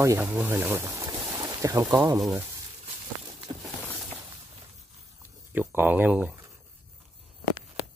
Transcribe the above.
Có gì không, hơi nặng nặng. Chắc không có rồi mọi người. Chuột còn nha mọi người.